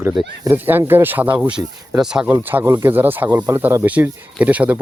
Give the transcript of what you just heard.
করে দেয়। এটা অ্যাঙ্কারের সাদা ভুসি। এটা ছাগলকে যারা ছাগল পালে তারা বেশি এটার সাথে।